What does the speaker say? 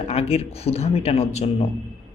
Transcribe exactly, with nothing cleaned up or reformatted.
আগের ক্ষুধা মেটানোর জন্য।